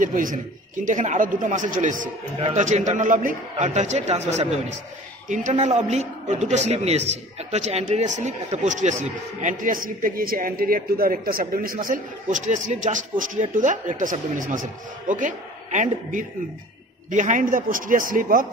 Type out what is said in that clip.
পজিশনে, কিন্তু এখানে আরও দুটো মাসেল চলে এসেছে, একটা হচ্ছে ইন্টারনাল অবলিক আর একটা হচ্ছে transverse abdominis. Internal oblique ও দুটো স্লিপ নিয়ে এসেছে, একটা হচ্ছে অ্যান্টেরিয়ার স্লিপ, একটা posterior slip. Anterior স্লিপটা গিয়েছে anterior to the rectus abdominis muscle, posterior slip just posterior to the rectus abdominis muscle, okay? And behind the posterior slip of